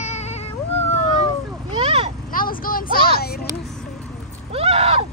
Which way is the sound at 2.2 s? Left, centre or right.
Left.